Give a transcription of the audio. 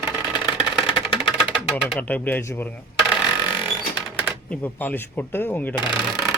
பாருங்க, கரெக்டாக இப்படி ஆயிடுச்சு பாருங்கள். இப்போ பாலிஷ் போட்டு உங்ககிட்ட காமிக்கிறேன்.